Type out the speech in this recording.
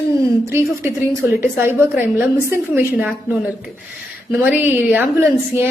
353ன்னு சொல்லிட்டு சைபர் கிரைம்ல மிஸ்இன்ஃபர்மேஷன் ஆக்ட்னு ஒன்று இருக்கு. இந்த மாதிரி ஆம்புலன்ஸ் ஏன்